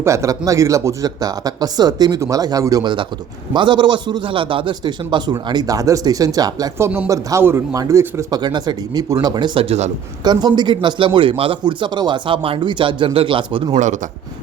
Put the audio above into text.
रुपयात रत्नागिरीला पोहोचू शकता. आता कसं ते मी तुम्हाला ह्या व्हिडिओमध्ये दाखवतो. माझा प्रवास सुरू झाला दादर स्टेशनपासून आणि दादर स्टेशनच्या प्लॅटफॉर्म नंबर 10वरून मांडवी एक्सप्रेस पकडण्यासाठी मी पूर्णपणे सज्ज झालो. कन्फर्म तिकीट नसल्यामुळे माझा पुढचा प्रवास हा मांडवीच्या जनरल क्लासमधून होणार होता.